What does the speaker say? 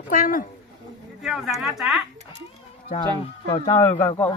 Quang nè. Tiếp theo Giàng A Trá. Chang, có chang, có.